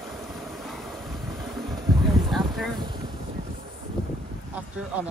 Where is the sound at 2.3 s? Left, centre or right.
Centre.